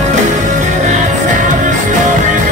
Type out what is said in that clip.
That's how the story.